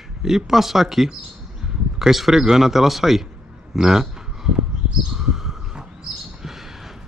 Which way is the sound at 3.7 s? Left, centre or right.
Centre.